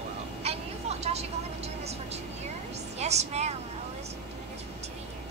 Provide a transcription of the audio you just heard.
And Josh, you've only been doing this for 2 years? Yes, ma'am. I was doing this for 2 years.